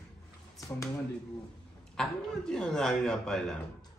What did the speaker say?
Ti fanm nan mande pou ou. A mwen di an la ap pale la.